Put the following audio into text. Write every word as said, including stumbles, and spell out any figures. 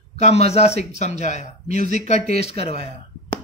का मज़ा समझाया, म्यूज़िक का टेस्ट करवाया।